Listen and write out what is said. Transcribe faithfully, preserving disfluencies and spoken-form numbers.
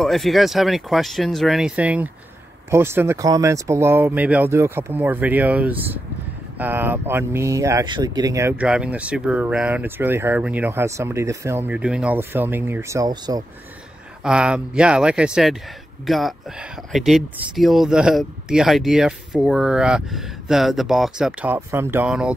If you guys have any questions or anything, post in the comments below. Maybe I'll do a couple more videos uh, on me actually getting out, driving the Subaru around. It's really hard when you don't have somebody to film. You're doing all the filming yourself. So, um, yeah, like I said, got I did steal the the idea for uh, the, the box up top from Donald.